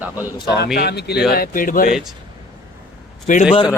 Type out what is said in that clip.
दाखवतो स्वामी. आम्ही केलेलं आहे पेटभर. व्हेज. पेटभर.